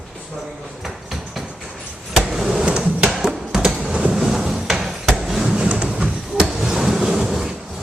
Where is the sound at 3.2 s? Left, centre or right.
Centre.